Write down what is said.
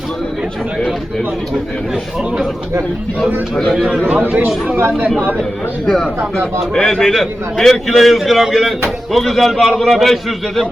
500 benden abi. Evet beyler, 1 kilo 100 gram gelen bu güzel barbura 500 dedim.